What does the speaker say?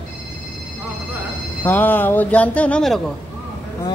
हाँ वो जानते हो ना मेरे को। हाँ।